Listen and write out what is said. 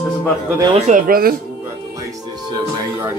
It's about to go down. What's up, brother? We about to lace this shit, man. You already